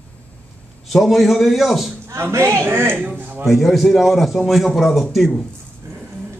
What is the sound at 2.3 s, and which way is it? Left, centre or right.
Speech, right.